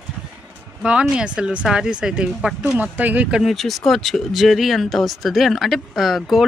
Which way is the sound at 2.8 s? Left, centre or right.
Right.